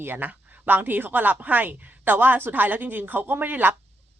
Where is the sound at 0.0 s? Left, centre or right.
Right.